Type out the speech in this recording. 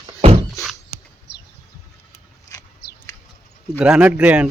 Granite grey.